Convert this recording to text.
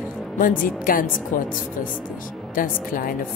Man sieht ganz kurzfristig das kleine